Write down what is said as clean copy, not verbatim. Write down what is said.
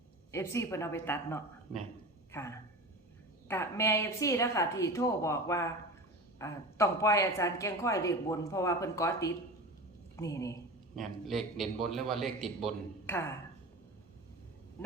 FC เพิ่นเอาไปตัดเนาะ แม่น ค่ะกะแม่ FC นะคะที่โทรบอกว่าต้องปล่อยอาจารย์เกียงค่อยเลขบน เพราะว่าเพิ่นก่อติด นี่นี่ แม่นเลขเด่นบนหรือว่าเลขติดบน ค่ะ